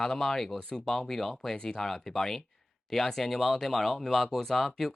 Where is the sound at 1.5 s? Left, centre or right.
Centre.